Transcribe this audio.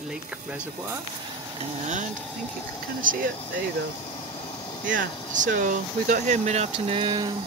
Lake Reservoir, and I think you can kind of see it. There you go. Yeah, so we got here mid-afternoon.